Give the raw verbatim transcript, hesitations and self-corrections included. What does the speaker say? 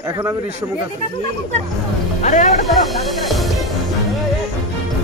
এখন আমি ঋষ্যমুখ আছি। আরে।